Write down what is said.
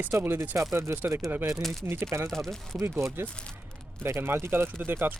প্রাইসটা বলে দিচ্ছি, আপনার ড্রেসটা দেখতে থাকবেন। এটা নিচে প্যানেলটা হবে খুবই গর্জিয়াস। দেখেন মাল্টি কালার সুতো দিয়ে কাজ।